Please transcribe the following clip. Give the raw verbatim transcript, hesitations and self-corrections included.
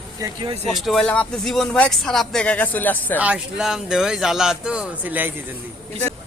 কি হয়েছে? কষ্ট পাইলাম, আপনি জীবন ভাই স্যার, আপনি একা একা চলে আসছেন। আসলাম দেহ জ্বালা তো সিলাইছি জন্য।